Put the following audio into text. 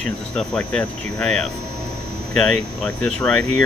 And stuff like that that you have. Okay, like this right here.